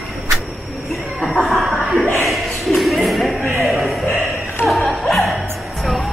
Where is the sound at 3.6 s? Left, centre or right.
Centre.